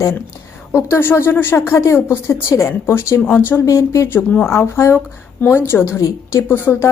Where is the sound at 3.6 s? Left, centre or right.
Left.